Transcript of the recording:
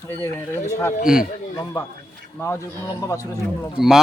এই যে এটা কিন্তু ষাঁড়, লম্বা, মা যেরকম লম্বা, বাছুর যেরকম লম্বা। মা।